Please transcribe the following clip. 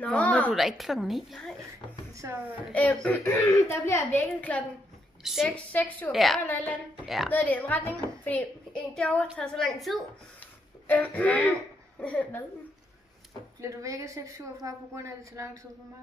Vågner du da ikke klokken 9? Nej. Så Der bliver jeg vækket klokken 6, 6, 47 eller et eller andet. Noget i den retning, fordi det overtager så lang tid. Hvad? Bliver du vækket 6.47 på grund af, at det tager lang tid for mig?